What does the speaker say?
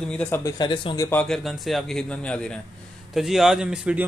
उम्मीद है सब खैरियत से होंगे। पाक एयरगन से आपकी खिदमत में हाजिर हैं। तो जी आज हम इस वीडियो।